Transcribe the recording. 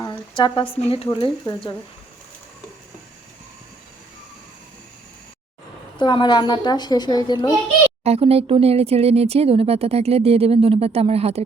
4-5 minute হলেই হয়ে যাবে। তো আমার রান্নাটা শেষ হয়ে গেল। এখন একটু নেড়ে চেড়ে নিয়েছি। ধনেপাতা থাকলে দিয়ে দেবেন, ধনেপাতা আমার হাতের।